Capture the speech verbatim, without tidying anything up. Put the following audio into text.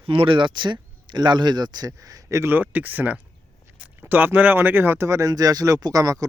মরে যাচ্ছে, লাল হয়ে যাচ্ছে, এগুলো টিকছে না। তো আপনারা অনেকেই ভাবতে পারেন যে আসলে পোকামাকড়।